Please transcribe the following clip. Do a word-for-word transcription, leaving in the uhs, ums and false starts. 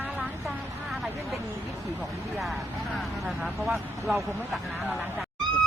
ล้างจานผ้าอะไรที่มันเป็นวิถีของอยุธยา นะคะเพราะว่าเราคงไม่ตักน้ำมาล้างจาน